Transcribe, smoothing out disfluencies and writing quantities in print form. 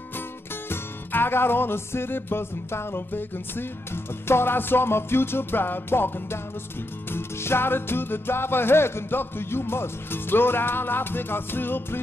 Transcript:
I got on a city bus and found a vacant seat. I thought I saw my future bride walking down the street. Shouted to the driver, "Hey, conductor, you must slow down. I think I see her, please."